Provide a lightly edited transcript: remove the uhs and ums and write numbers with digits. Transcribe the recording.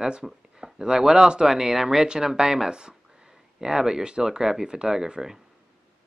It's like, what else do I need? I'm rich and I'm famous. Yeah, but you're still a crappy photographer.